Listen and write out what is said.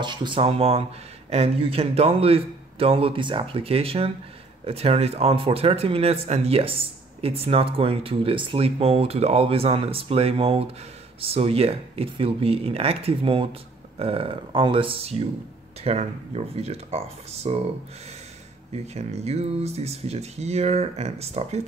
To someone, and you can download this application, turn it on for 30 minutes, and yes, it's not going to the sleep mode, to the always on display mode. So yeah, it will be in active mode unless you turn your widget off. So you can use this widget here and stop it.